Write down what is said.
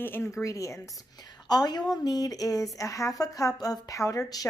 Ingredients. All you will need is a half a cup of powdered sugar.